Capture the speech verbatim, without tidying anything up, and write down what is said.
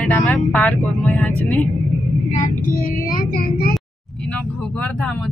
ଏଇଟା ଆମେ ପାର କରମୁ ଇହାଚିନି। ଇନ ଘୋଘର ଧାମ।